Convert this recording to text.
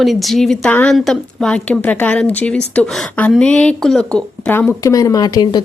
జీవితాంతం వాక్యం ప్రకారం జీవిస్తూ అనేకులకు ప్రాముఖ్యమైన మాట ఏంటో.